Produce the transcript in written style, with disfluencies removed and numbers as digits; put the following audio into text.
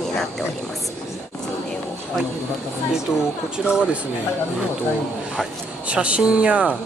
になっております。はい、こちらはですね、写真や。